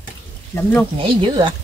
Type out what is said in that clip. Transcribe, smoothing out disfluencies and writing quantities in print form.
Lụm luôn. Nhảy dữ à.